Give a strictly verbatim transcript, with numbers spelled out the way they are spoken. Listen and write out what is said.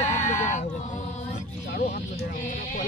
हाथ में देना होगा, चारों हाथ में देना होगा।